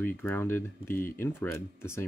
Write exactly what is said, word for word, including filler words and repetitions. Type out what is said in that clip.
We grounded the infrared the same.